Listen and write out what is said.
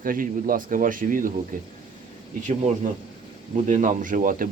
Скажіть, будь ласка, ваші відгуки і чи можна буде нам вживати.